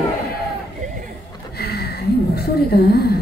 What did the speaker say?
이 목소리가.